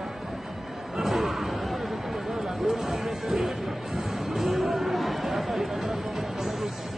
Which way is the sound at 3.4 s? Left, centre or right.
Centre.